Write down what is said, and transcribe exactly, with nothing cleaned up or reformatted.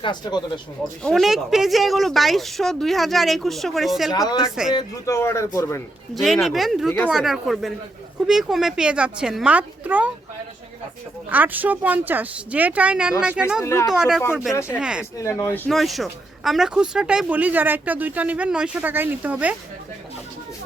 কাজটা কতটা সুন্দর। অনেক পেজে এগুলো বাইশশো, দুই হাজার, একুশশো করে সেল করতেছে। যার লাগবে দ্রুত অর্ডার করবেন। যে নেবেন দ্রুত অর্ডার করবেন, খুবই কমে পেয়ে যাচ্ছেন মাত্র আটশো পঞ্চাশ। যেটাই নেন না কেন দ্রুত অর্ডার করবেন। হ্যাঁ, নয়শো। আমরা খুচরাটাই বলি, যারা একটা দুইটা নেবেন নয়শো টাকায় নিতে হবে।